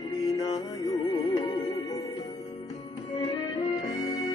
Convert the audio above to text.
나요.